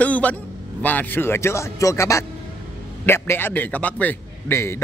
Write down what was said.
Tư vấn và sửa chữa cho các bác đẹp đẽ để các bác về để.